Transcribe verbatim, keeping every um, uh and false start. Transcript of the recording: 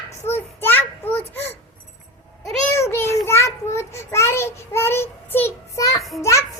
Fruit, jackfruit, green green jackfruit, very very sweet jack.